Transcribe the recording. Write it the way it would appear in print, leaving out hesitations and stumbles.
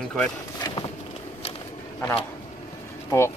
Quid. I know, but